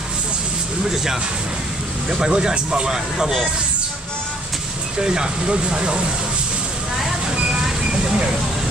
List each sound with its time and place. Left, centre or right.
2.0 s speech: centre
4.9 s speech: centre
7.9 s speech: right